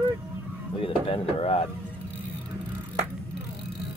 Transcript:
Look at the bend in the rod.